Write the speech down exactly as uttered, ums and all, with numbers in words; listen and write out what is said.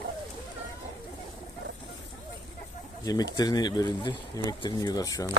Yemeklerini verildi. Yemeklerini yiyorlar şu anda.